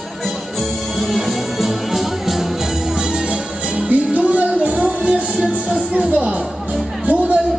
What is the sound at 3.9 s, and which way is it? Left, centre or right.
Music, right.